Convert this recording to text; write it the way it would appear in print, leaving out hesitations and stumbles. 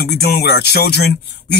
We dealing with our children. We